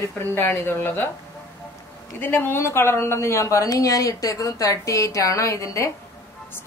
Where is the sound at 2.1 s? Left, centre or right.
Left.